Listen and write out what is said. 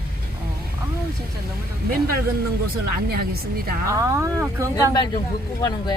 아우, 진짜 너무 좋다. 맨발 걷는 곳을 안내하겠습니다. 아, 건강. 맨발 좀 걷고 가는 거야.